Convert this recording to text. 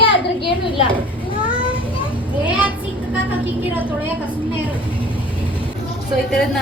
ಅದ್ರಾಗೇನು ಇಲ್ಲ. ಏ, ಅದ್ ಸಿಕ್ಕ ಹಿಂಗಿರೋ ತೊಳೆಯಕ, ಸುಮ್ಮನೆ ಇರು. ಸೊ ಈ ಥರದ್.